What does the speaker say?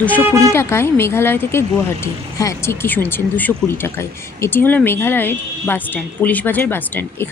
220 টাকায় মেঘালয় থেকে গুয়াহাটি। হ্যাঁ, ঠিকই শুনছেন, 220 টাকায়। এটি হলো মেঘালয়ের bus stand, police বাজার বাস স্ট্যান্ড।